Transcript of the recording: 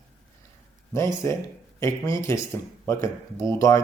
Neyse, ekmeği kestim. Bakın buğday.